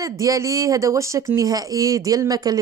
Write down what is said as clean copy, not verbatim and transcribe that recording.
ديالي هذا هو الشكل النهائي ديال المكان.